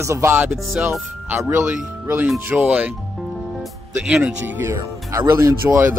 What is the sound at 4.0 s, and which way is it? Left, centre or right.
Speech, centre.